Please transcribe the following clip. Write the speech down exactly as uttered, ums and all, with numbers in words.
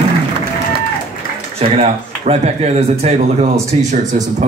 Check it out. Right back there, there's a table. Look at all those t-shirts. There's some